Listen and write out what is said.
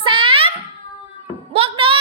3 บวก